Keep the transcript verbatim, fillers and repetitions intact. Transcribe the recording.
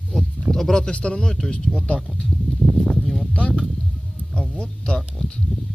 Вот обратной стороной, то есть вот так вот. Не вот так, а вот так вот.